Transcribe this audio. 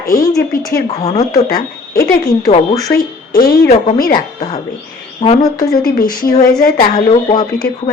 এই যে পিঠের ঘনত্বটা, এটা কিন্তু অবশ্যই এই রকমই রাখতে হবে। ঘনত্ব যদি বেশি হয়ে যায় তাহলেও পোয়া পিঠে খুব